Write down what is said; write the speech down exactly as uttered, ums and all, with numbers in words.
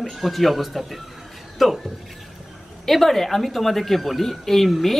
কচি অবস্থাতে। তো এবারে আমি তোমাদেরকে বলি এই মেয়ে।